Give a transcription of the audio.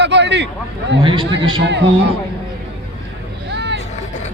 মহেশ থেকে শঙ্কর।